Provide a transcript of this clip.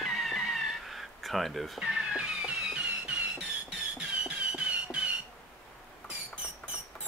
Kind of.